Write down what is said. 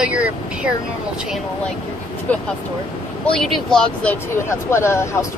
Your paranormal channel, like you're gonna do a house tour. Well, you do vlogs though too, and that's what a house tour.